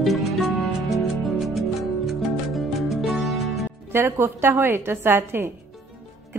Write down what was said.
જ્યારે કોફતા હોય તો સાથે.